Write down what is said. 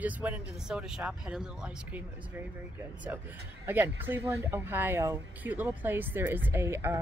Just went into the soda shop, had a little ice cream. It was very, very good. So again, Cleveland, Ohio, cute little place. There is a